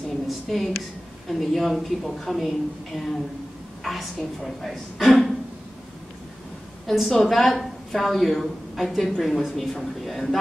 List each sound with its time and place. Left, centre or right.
0.3 s a sound: centre
1.3 s a woman's voice: centre
6.9 s a woman's voice: centre